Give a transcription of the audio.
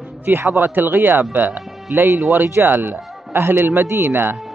في حضرة الغياب، ليل ورجال، أهل المدينة.